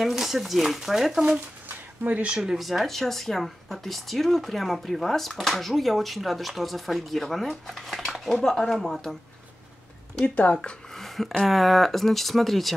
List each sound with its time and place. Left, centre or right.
0.0 s speech: centre
2.3 s speech: centre
2.6 s speech: centre
10.2 s speech: left
11.0 s speech: centre